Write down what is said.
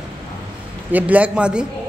ये ब्लैक मादी।